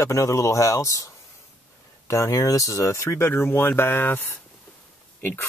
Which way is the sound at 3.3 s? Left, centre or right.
Left.